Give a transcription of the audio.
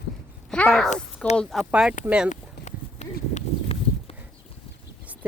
House. Called apartment.